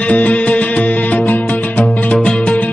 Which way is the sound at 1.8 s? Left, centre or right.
Left.